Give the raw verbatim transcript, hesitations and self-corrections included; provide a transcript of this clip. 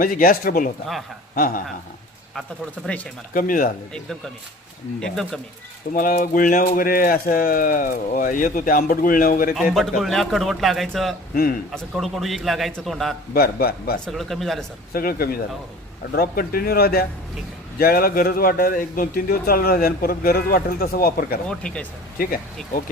म्हणजे gas trouble होता. हां हां. हां हां हां हां. आता थोडंसं फ्रेश आहे मला. कमी झालं. एकदम कमी आहे. बरं. एकदम कमी आहे. तुम्हाला गुळण्या वगैरे असं अ, येत होत्या, आंबट गुळण्या वगैरे ते येतात का? आंबट गुळण्या, कडवट लागायचं, हम्म. असं कडू कडू एक लागायचं तोंडात. बर बर बर. सगळं कमी झालं सर. सगळं कमी झालं. हो, हो. ड्रॉप कंटिन्यू राहू द्या. ठीक आहे. ज्या वेळेला गरज वाटेल, एक दोन तीन दिवस चालू राहू द्या आणि परत गरज वाटेल तसं वापर करा. हो, ठीक आहे सर. ठीक आहे. ठीक. ओके.